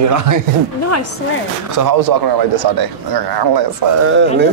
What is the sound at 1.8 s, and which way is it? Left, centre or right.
Speech, right.